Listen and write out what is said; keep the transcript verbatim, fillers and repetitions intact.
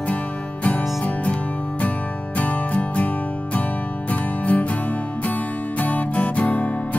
Venga, Señor.